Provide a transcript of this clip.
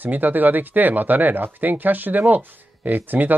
積み立てができて、またね、楽天キャッシュでも、積み立